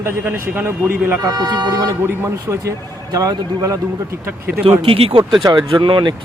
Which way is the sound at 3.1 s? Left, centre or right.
Right.